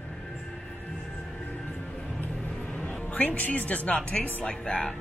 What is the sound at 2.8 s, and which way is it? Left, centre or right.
A woman's voice, left.